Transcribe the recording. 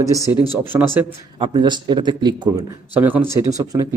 যে settings option আছে, আপনি জাস্ট এটাতে ক্লিক করবেন। সো আমি এখন সেটিংস অপশনে ক্লিক।